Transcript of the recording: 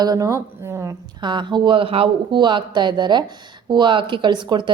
ಹೂವು ಹಾಕ್ತಾ ಇದ್ದಾರೆ. ಹೂವು ಹಾಕಿ ಕಳಿಸ್ಕೊಡ್ತಾ.